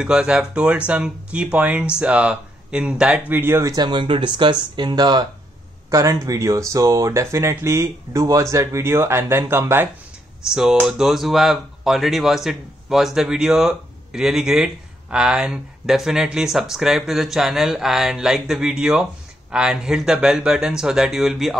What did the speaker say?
Because I have told some key points in that video which I'm going to discuss in the current video. So definitely do watch that video and then come back. So those who have already watched the video, really great, and definitely subscribe to the channel and like the video and hit the bell button so that you will be